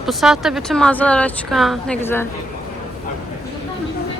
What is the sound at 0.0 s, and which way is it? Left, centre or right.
A woman's voice, centre.